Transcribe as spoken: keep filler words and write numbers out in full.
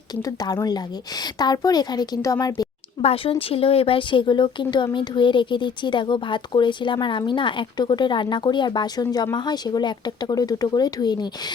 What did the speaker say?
কিন্তু দারুণ লাগে। তারপর এখানে কিন্তু আমার বাসন ছিল, এবার সেগুলো কিন্তু আমি ধুয়ে রেখে দিচ্ছি। দেখো ভাত করেছিলাম, আর আমি না একটু করে রান্না করি আর বাসন জমা হয় সেগুলো একটা একটা করে দুটো করে ধুয়ে নিই।